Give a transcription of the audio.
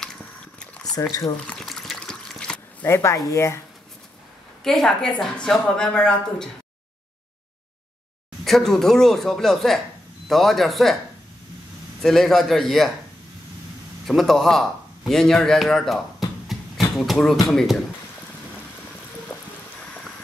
生抽，来把盐，盖上盖子，小火慢慢让炖着。吃猪头肉少不了蒜，倒上点蒜，再来上点盐，这么倒哈，黏黏软软的，吃猪头肉可美着了。